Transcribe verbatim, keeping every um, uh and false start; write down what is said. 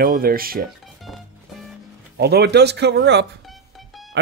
Know their shit. Although it does cover up.